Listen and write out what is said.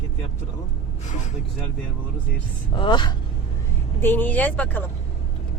Yaptıralım. Yolda güzel bir yer buluruz, yeriz. Oh. Deneyeceğiz bakalım.